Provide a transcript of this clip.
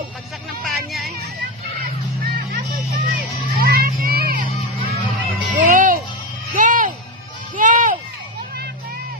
Bagsak ng paa niya eh. Go! Go! Go!